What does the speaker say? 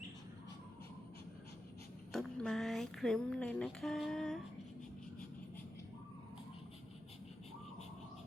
ต้นไม้ครึ้มเลยนะคะ